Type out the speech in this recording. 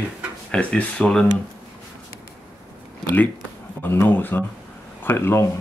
Has this swollen lip or nose, quite long.